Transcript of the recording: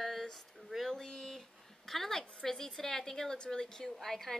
Just really kind of like frizzy today. I think it looks really cute. I kind